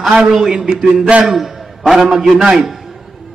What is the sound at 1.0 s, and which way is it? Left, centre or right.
Speech, right.